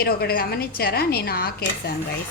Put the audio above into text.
మీరు ఒకటి గమనించారా, నేను ఆకేసాను రైస్.